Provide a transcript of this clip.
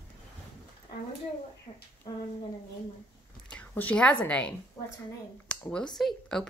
I wonder what I'm gonna name her. Well, she has a name. What's her name? We'll see. Open.